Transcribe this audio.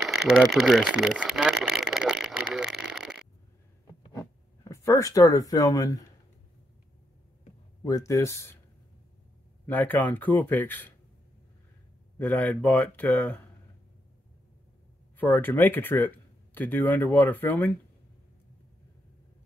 What I progressed with. I first started filming with this Nikon Coolpix that I had bought for our Jamaica trip to do underwater filming.